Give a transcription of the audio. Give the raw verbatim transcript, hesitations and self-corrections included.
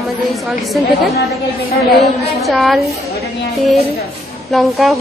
আমাদের এই সলিউশন থেকে চাল, তেল, লঙ্কা।